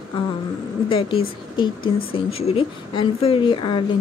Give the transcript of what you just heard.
that is 18th century and very early.